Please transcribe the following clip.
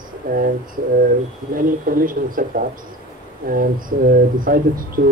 and many collision setups, and decided to